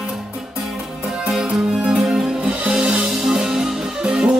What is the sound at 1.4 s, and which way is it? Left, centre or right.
Music, centre.